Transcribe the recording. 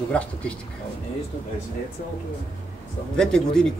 Добра статистика. Не е цялото. Двете години,